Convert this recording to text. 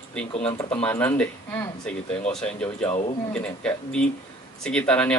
Lingkungan pertemanan deh, bisa gitu ya, nggak usah yang jauh-jauh mungkin ya, kayak di sekitarannya.